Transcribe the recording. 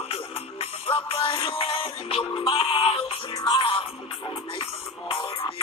Up ahead and you're miles and miles.